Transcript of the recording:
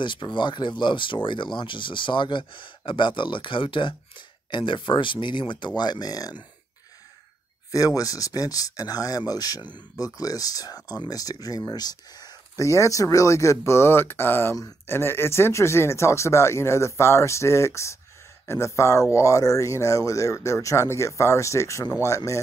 This provocative love story that launches a saga about the Lakota and their first meeting with the white man. Filled with suspense and high emotion. Booklist on Mystic Dreamers. But yeah, it's a really good book. And it's interesting. It talks about, you know, the fire sticks and the fire water, you know, where they were trying to get fire sticks from the white man.